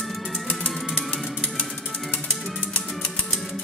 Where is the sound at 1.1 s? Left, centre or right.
Left.